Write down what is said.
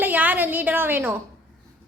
யார் லீடராக வேணும்?